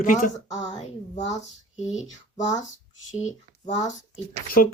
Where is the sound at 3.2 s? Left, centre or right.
Left.